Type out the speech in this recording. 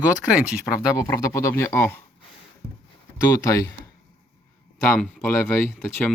Go odkręcić, prawda? Bo prawdopodobnie, o, tutaj, tam po lewej, te ciemne.